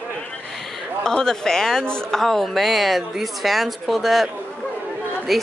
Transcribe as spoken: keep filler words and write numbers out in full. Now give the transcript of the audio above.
Oh, the fans. Oh man, these fans pulled up. They